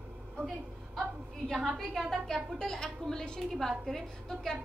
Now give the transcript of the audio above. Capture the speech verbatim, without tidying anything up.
Okay, अब यहाँ पे क्या था, कैपिटल एक्युमुलेशन की बात करें तो।